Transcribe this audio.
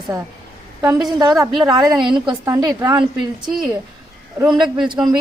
Sir. పంపించిన తర్వాత ఆ పిల్ల రాలేదని వెనక్కి వస్తా అంటే ఇట్రా అని పిలిచి రూమ్లోకి పిలుచుకొని.